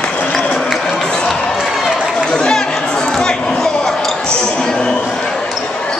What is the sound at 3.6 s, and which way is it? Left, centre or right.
Basketball bounce, centre.